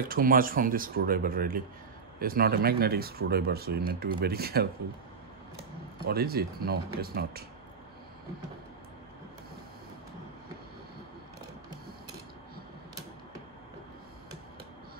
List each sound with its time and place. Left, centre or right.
0.1 s speech: right
6.0 s speech: right